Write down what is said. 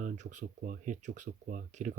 족속과 헷 족속과.